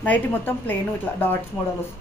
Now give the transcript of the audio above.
Nightie మొత్తం plain ఇట్లా dots model వస్తుంది.